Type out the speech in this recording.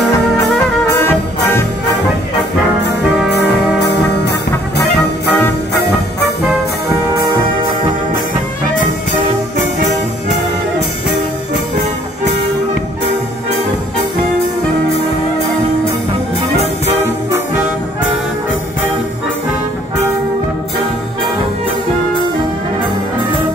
(no speech)